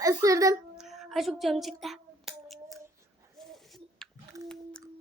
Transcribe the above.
Isırdım. Ay çok canım çıktı.